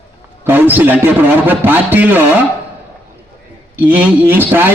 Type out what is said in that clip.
Council అంటే ఇప్పటి వరకు పార్టీలో ఈ స్థాయి.